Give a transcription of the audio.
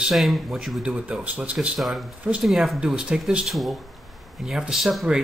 Same what you would do with those. Let's get started. First thing you have to do is take this tool and you have to separate.